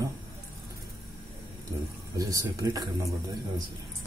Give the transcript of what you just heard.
तो ऐसे सेपरेट करना पड़ता है यहाँ से।